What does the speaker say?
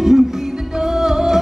You hear the door.